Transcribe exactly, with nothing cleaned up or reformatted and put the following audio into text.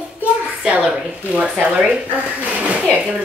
Yeah. Celery. You want celery? Uh-huh. Here, give it a